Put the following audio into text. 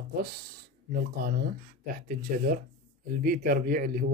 ناقص من القانون تحت الجذر ال B تربيع اللي هو.